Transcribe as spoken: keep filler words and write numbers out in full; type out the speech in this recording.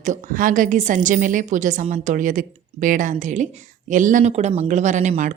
ಹಾಗಾಗಿ ಸಂಜೆ ಮೇಲೆ ಪೂಜಾ ಸಾಮಾನು ತೊಳೆಯೋದಕ್ಕೆ ಬೇಡ ಅಂತ ಹೇಳಿ ಎಲ್ಲನೂ ಕೂಡ ಮಂಗಳವಾರನೇ.